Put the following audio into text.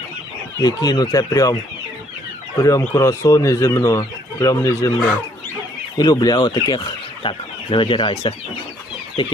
Які, ну це прям краса неземна. Прям неземна. І люблю я отаких, так, не видирайся.